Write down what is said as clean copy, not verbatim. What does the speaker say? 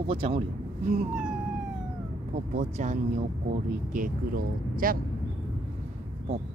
ポポちゃんおるよ。ポポちゃんに怒る池黒ちゃん。ポ。